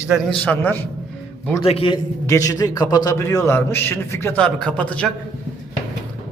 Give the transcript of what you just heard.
Giden insanlar buradaki geçidi kapatabiliyorlarmış. Şimdi Fikret abi kapatacak.